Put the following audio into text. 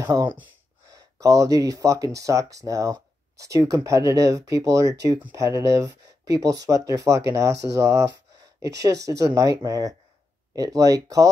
Don't. Call of Duty fucking sucks now. It's too competitive. People are too competitive. People sweat their fucking asses off. It's a nightmare. Call